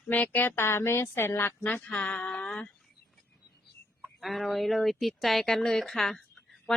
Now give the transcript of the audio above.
แม่แก้วตาแม่แสนหลักนะคะ อร่อยเลยติดใจกันเลยค่ะ